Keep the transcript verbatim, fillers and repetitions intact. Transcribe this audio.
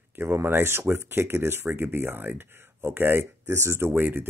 Give him a nice swift kick in his friggin' behind. Okay? This is the way to do